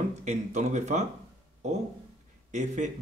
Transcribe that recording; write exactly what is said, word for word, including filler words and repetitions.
En tono de Fa o F.